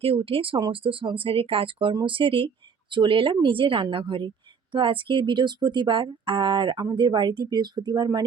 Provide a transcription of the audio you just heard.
উঠে সমস্ত সংসারের কাজকর্ম সেরে চলে এলাম নিজের রান্নাঘরে। তো আজকে বৃহস্পতিবার, আর আমাদের বাড়িতে বৃহস্পতিবার মানে।